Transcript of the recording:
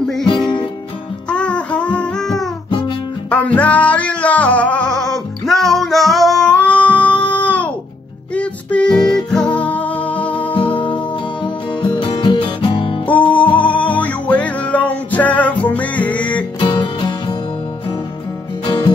Me. I'm not in love, no, no. It's because, ooh, you wait a long time for me.